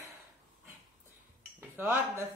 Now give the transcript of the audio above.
Ricordati.